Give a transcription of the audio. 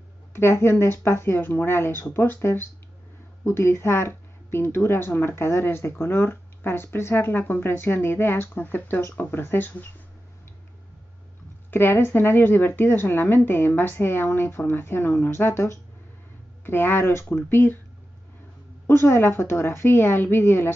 Creación de espacios murales o pósters, utilizar pinturas o marcadores de color para expresar la comprensión de ideas, conceptos o procesos. Crear escenarios divertidos en la mente en base a una información o unos datos, crear o esculpir, uso de la fotografía, el vídeo y las